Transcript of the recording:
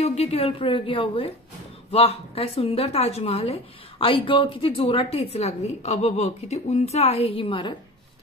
योग्य केवळ प्रयोग या हुए. वाह, काय सुंदर ताजमहाल आहे. आई ग, किती जोरात ठेच लागली. अबब, किती उंच आहे ही इमारत.